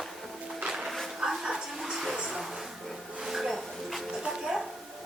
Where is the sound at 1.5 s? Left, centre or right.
Centre.